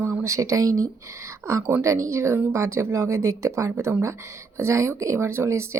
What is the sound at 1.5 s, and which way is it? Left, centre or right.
Speech, right.